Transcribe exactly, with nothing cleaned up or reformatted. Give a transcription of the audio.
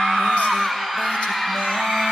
รู้สึกได้จุดหมาย